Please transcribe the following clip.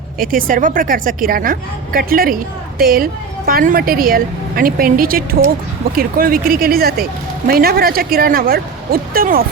येथे सर्व प्रकारचा किराणा, कटलरी, तेल, पान मटेरियल आणि पेंडीचे ठोक व किरकोळ विक्री केली जाते. महिनाभराच्या किराणावर उत्तम ऑफर.